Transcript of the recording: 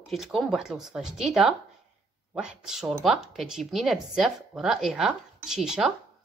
جيت لكم بواحد الوصفة جديدة، واحد الشوربة كتجي بنينه بزاف ورائعة، تشيشه.